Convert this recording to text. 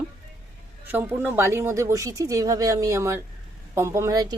সম্পূর্ণ বালির মধ্যে বসিয়েছি, যেভাবে আমি আমার পমপম ভ্যারাইটি।